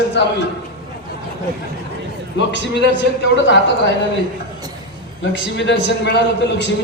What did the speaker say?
चालू आहे. लक्ष्मी दर्शन तेवढंच हातात राहिलं नाही. लक्ष्मी दर्शन मिळालं तर लक्ष्मी.